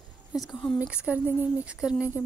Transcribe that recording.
इसको हम मिक्स कर देंगे। मिक्स करने के।